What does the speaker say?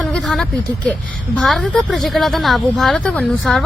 ಸಂವಿಧಾನ ಪೀಠಿಕೆ. ಭಾರತದ ಪ್ರಜೆಗಳಾದ ನಾವು ಭಾರತವನ್ನು.